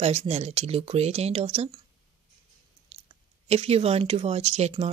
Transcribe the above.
Personality look great and awesome. If you want to watch get more